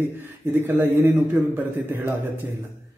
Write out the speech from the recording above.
ಇದಕ್ಕೆಲ್ಲ ಏನೇನು ಉಪಯೋಗಕ್ಕೆ ಬರುತ್ತೆ ಅಂತ ಹೇಳೋ ಅಗತ್ಯ ಇಲ್ಲ.